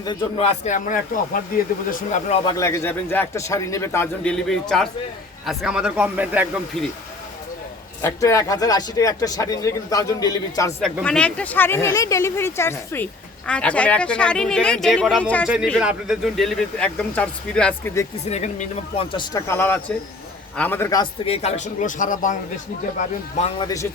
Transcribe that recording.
জন্য আজকে এমন একটা অফার দিয়ে দেবো যে শুনে আপনারা অবাক লাগে যাবেন যে একটা শাড়ি নেবে তার জন্য ডেলিভারি চার্জ আজকে আমাদের কোম্পানিতে একদম ফ্রি। একটা 1080 টাকা একটা শাড়ি নিলে কিন্তু তার জন্য ডেলিভারি চার্জ একদম free। মানে একটা শাড়ি নিলেই delivery charge free. আচ্ছা, একটা এখন একটা নেন, দুইটা শাড়ি নিলেই নেন, যে কটা মন ডেলিভারি চার্জ চাই নেবেন, আপনাদের জন্য ডেলিভারি একদম চার্জ ফ্রি। আজকে দেখতেছেন এখানে মিনিমাম 50টা কালার আছে। আর আমাদের কাছ থেকে এই কালেকশনগুলো সারা বাংলাদেশ নিতে পারবেন, বাংলাদেশে।